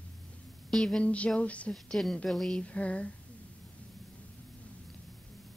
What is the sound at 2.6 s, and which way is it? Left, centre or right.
Speech, left.